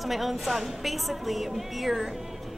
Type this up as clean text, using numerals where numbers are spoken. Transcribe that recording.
To my own song. Basically, beer.